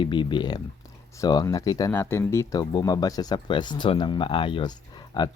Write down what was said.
PBBM. So, ang nakita natin dito, bumaba siya sa pwesto ng maayos at